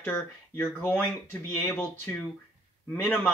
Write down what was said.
You're going to be able to minimize.